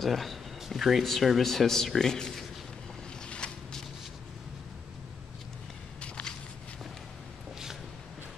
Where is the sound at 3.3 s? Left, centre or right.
Centre.